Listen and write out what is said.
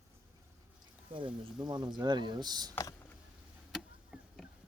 Körümüzü dumanımızı veriyoruz.